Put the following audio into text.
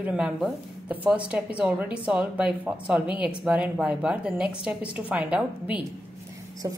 Remember, the first step is already solved by solving x bar and y bar. The next step is to find out b. So